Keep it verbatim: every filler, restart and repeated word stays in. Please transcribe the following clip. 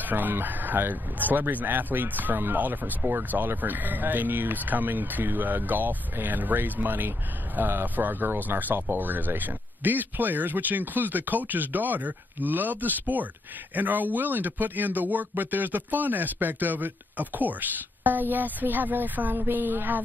From uh, celebrities and athletes from all different sports, all different venues coming to uh, golf and raise money uh, for our girls and our softball organization. These players, which includes the coach's daughter, love the sport and are willing to put in the work, but there's the fun aspect of it, of course. Uh, yes, we have really fun. We have